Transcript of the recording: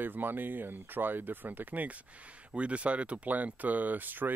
Save money and try different techniques, we decided to plant straight.